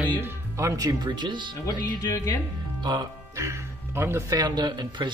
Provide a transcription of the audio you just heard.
Are you? I'm Jim Bridges. And what do you do again? I'm the founder and president.